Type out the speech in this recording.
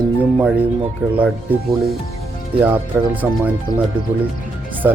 മഞ്ഞും മഴയും ഒക്കെയുള്ള അടിപൊളി യാത്രകൾ സമ്മാനിക്കുന്ന അടിപൊളി സ്ഥലം.